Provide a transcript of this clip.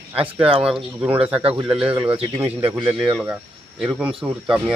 আজকে আমার দুটা চাকা খুললে লিয়ে গেল, সিটি মেশিনটা খুললে লিয়ে গেল, এরকম সুর তো আমি।